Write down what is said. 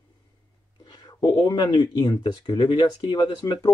Och om jag nu inte skulle vilja skriva det som ett